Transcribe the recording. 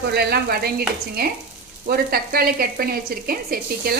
பொருளெல்லாம் வதங்கிடுச்சுங்க. ஒரு தக்காளி கட் பண்ணி வச்சுருக்கேன், செட்டிக்கலாம்.